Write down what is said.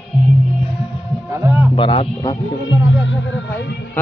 बारात रात के।